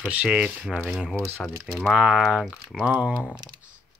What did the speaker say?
Sfârșit, mi-a venit husa de pe eMAG, frumos.